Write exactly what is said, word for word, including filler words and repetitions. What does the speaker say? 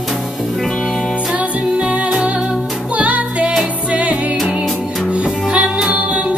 Doesn't matter what they say. I know I'm.